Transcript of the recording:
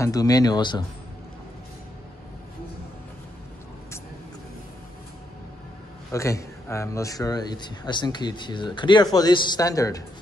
Can do manual also. Okay, I'm not sure it. I think it is clear for this standard.